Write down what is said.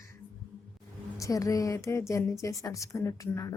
Cherry అయితే journey చేసి అలసిపోయినట్టున్నాడు.